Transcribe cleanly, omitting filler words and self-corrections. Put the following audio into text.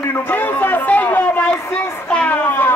Jesus said, "You are my sister."